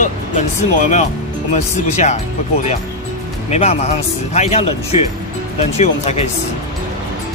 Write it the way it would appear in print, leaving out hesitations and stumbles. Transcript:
冷撕膜有没有？我们撕不下来，会破掉，没办法马上撕，它一定要冷却，冷却我们才可以撕。